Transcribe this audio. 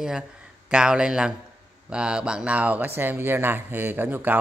Cao lên lần. Và bạn nào có xem video này thì có nhu cầu.